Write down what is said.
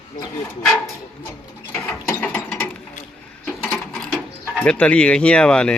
แบตเตอรี่ก็เหี่ยบาดนี้